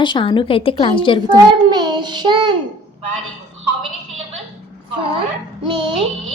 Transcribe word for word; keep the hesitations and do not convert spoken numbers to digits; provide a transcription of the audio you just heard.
షానుకైతే class జరుగుతుంది. Information. Very good. How many syllables? For me.